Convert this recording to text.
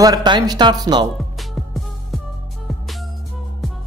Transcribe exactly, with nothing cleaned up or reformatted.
Your time starts now.